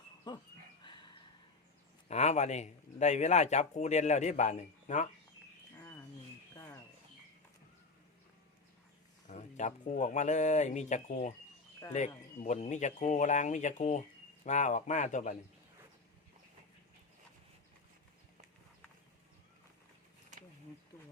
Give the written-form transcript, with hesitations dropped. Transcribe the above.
บาดนี้ได้เวลาจับคู่เด่นแล้วดิบาดนี้เนาะ 519 จับคู่ออกมาเลย มีจักคู่ เลขบนมีจักคู่ล่างมีจักคู่มาออกมาตัวบัดนี้ สองตัว